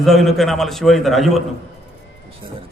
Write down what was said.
जिजाऊ नको आणि आम्हाला शिवाजी तर अजिबात नको.